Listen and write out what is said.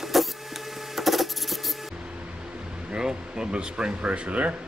There we go, a little bit of spring pressure there.